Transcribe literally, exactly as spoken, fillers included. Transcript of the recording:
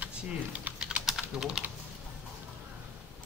칠 요거.